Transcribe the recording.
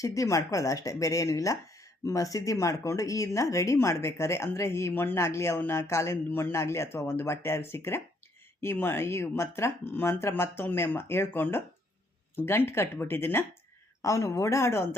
ಸಿದ್ಧಿ ಮಾಡ್ಕೊಳ್ಳೋದು ಅಷ್ಟೇ, ಬೇರೆ ಏನೂ ಇಲ್ಲ. ಸಿದ್ಧಿ ಮಾಡಿಕೊಂಡು ಇದನ್ನ ರೆಡಿ ಮಾಡಬೇಕಾದ್ರೆ, ಅಂದರೆ ಈ ಮಣ್ಣಾಗಲಿ, ಅವನ ಕಾಲಿನ ಮಣ್ಣಾಗಲಿ ಅಥವಾ ಒಂದು ಬಟ್ಟೆ ಆಗಲಿ ಸಿಕ್ಕರೆ ಈ ಮಂತ್ರ ಮತ್ತೊಮ್ಮೆ ಹೇಳ್ಕೊಂಡು ಗಂಟು ಕಟ್ಬಿಟ್ಟಿದ್ದನ್ನು ಅವನು ಓಡಾಡುವಂಥ.